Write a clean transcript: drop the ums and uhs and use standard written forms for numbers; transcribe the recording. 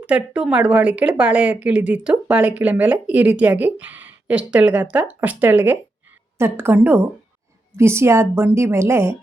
ತಟ್ಟು ಮಾಡುವ ಕೇಳಿ ಬಾಳೆ ಕಿಳಿದಿತ್ತು. ಬಾಳೆ ಕಿಳೆ ಮೇಲೆ ಈ ರೀತಿಯಾಗಿ ಎಷ್ಟು ತೆಳ್ಳಗಾತ ಅಷ್ಟು ತೆಳ್ಳಗೆ ತಟ್ಕೊಂಡು ಬಿಸಿಯಾದ ಬಂಡಿ ಮೇಲೆ.